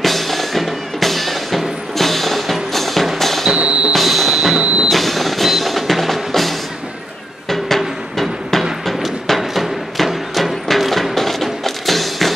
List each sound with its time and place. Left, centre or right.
0.0 s music: centre
3.5 s music: right
3.9 s music: centre
4.6 s train: right
4.8 s music: centre